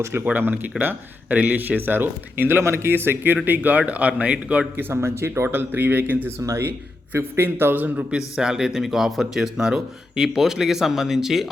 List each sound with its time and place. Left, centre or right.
0.0 s speech: right
0.3 s speech: right
2.9 s speech: right
4.9 s speech: right
7.1 s speech: right
8.4 s speech: centre